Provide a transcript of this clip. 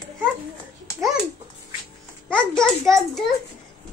Dog. Dog, dog, dog, dog.